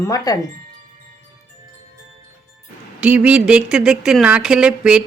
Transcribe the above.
Mutton. TV দেখতে দেখতে না খেলে পেট।